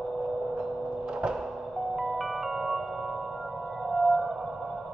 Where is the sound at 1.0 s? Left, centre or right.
Right.